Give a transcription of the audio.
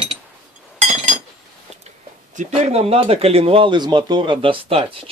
Теперь нам надо коленвал из мотора достать.